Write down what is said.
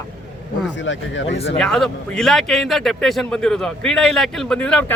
Police ಇಲಾಖೆಗೆ reason. ಯಾವ್ದೋ ಇಲಾಖೆಯಿಂದ ಡೆಪ್ಟೇಷನ್ ಬಂದಿರೋದು. ಕ್ರೀಡಾ ಇಲಾಖೆಯಲ್ಲಿ ಬಂದಿದ್ರೆ ಅವ್ರು.